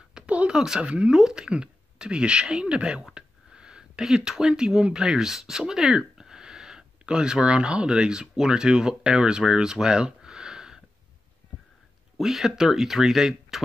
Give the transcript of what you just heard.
The Bulldogs have nothing to be ashamed about. They had 21 players. Some of their guys were on holidays, 1 or 2 hours were as well. We had 33, they had